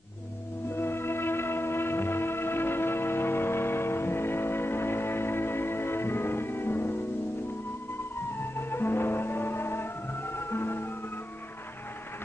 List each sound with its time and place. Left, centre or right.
0.7 s music: left
8.5 s music: left